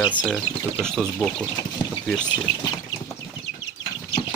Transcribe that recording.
Вот это что сбоку отверстие.